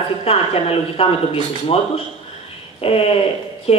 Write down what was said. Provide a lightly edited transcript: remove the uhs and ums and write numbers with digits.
Και αναλογικά με τον πληθυσμό τους. Και